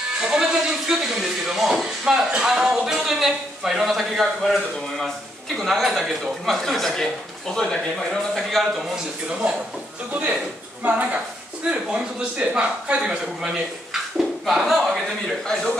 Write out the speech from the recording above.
こんな感じに作っていくんですけども、お手元にね、いろんな竹が配られたと思います。結構長い竹と、太い竹、細い竹、いろんな竹があると思うんですけども、そこで、なんか作るポイントとして、書いてみました、黒板に。穴を開けてみる。はい、どうか。